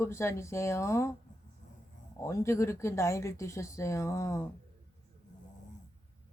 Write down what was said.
7살이세요? 언제 그렇게 나이를 드셨어요?